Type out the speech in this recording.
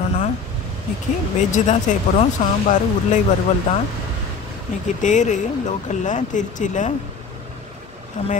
இன்றைக்கி வெஜ்ஜு தான் செய்ய போகிறோம். சாம்பார், உருளை வறுவல் தான். இன்றைக்கி தேர் லோக்கலில் திருச்சியில்.